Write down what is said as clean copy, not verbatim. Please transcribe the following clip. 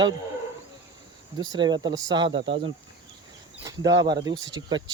दुसऱ्या व्यताला सहा दात, अजून 10-12 दिवसाची कच्ची.